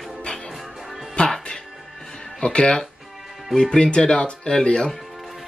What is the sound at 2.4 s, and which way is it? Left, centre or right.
Speech, left.